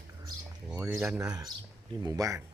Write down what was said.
โอ้นี่ด้านหน้า นี่หมู่บ้าน